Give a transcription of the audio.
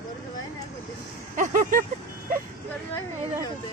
এই দেখো।